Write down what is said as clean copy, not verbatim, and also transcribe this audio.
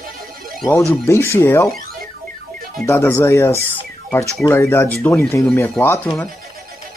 O áudio bem fiel, dadas aí as particularidades do Nintendo 64, né?